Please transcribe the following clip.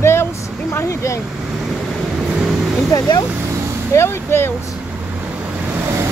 Deus e mais ninguém. Entendeu? Eu e Deus.